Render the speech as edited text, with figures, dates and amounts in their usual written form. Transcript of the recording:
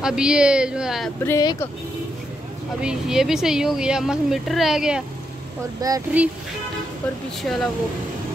अब ये जो है ब्रेक, अभी ये भी सही हो गया, बस मीटर रह गया और बैटरी और पीछे वाला वो।